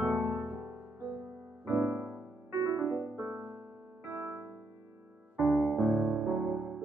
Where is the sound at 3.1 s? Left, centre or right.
Right.